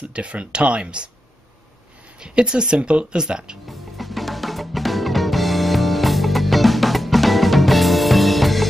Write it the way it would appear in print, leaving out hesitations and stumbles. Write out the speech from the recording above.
At different times. It's as simple as that.